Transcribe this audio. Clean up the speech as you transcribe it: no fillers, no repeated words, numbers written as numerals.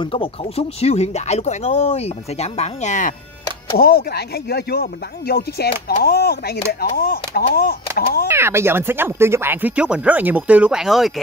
Mình có một khẩu súng siêu hiện đại luôn các bạn ơi. Mình sẽ dám bắn nha. Ồ, các bạn thấy ghê chưa? Mình bắn vô chiếc xe đó, các bạn nhìn kìa, đó, đó, đó. Bây giờ mình sẽ nhắm mục tiêu cho các bạn. Phía trước mình rất là nhiều mục tiêu luôn các bạn ơi.